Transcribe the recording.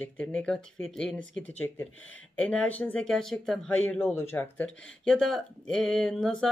Negatifliğiniz gidecektir. Enerjinize gerçekten hayırlı olacaktır. Ya da nazar.